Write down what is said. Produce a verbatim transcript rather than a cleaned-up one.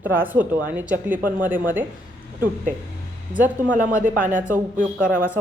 त्रास होतो आणि चकली पण मध्ये मध्ये तुटते. जर तुम्हाला मध्ये पाण्याचा उपयोग करावासा.